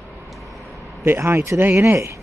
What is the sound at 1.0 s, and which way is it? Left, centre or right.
Speech, right.